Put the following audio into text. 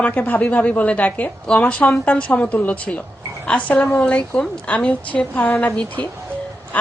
আমাকে ভাবি ভাবি বলে ডাকে। ও আমার সন্তান সমতুল্য ছিল। আসসালামু আলাইকুম, আমি হচ্ছে ফারহানা বিথি।